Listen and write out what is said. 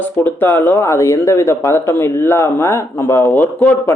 கொடுத்தாலும் அது எந்த வித பதட்டமும் இல்லாமல் நம்ம ஒர்க் அவுட்.